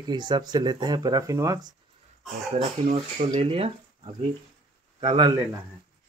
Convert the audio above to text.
के हिसाब से लेते हैं पैराफिन वैक्स। और पैराफिन वैक्स को ले लिया, अभी कलर लेना है।